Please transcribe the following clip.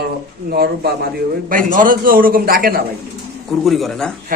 নর বা মাদি হবে ভাই, নর তো ওরকম ডাকে না ভাই, কুরকুরি করে না।